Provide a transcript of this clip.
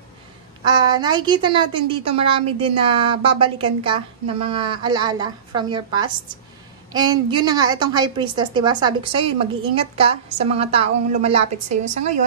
Nakikita natin dito marami din na babalikan ka ng mga alaala from your past. And yun na nga, itong High Priestess, diba? Sabi ko sa'yo, mag-iingat ka sa mga taong lumalapit sa'yo sa ngayon.